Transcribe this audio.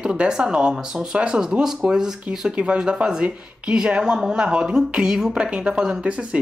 Dessa norma. São só essas duas coisas que isso aqui vai ajudar a fazer, que já é uma mão na roda incrível para quem está fazendo TCC.